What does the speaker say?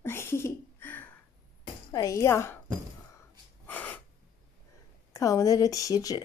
嘿嘿，哎呀，看我们的这体脂。